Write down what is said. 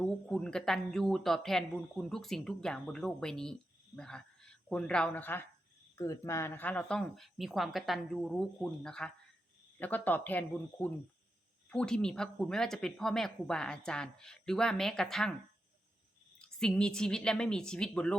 รู้คุณกตัญญูตอบแทนบุญคุณทุกสิ่งทุกอย่างบนโลกใบนี้นะคะ คนเรานะคะ เกิดมานะคะ เราต้องมีความกตัญญูรู้คุณนะคะ แล้วก็ตอบแทนบุญคุณ ผู้ที่มีพระคุณไม่ว่าจะเป็นพ่อแม่ครูบาอาจารย์ หรือว่าแม้กระทั่ง สิ่งมีชีวิตและไม่มีชีวิตบนโลก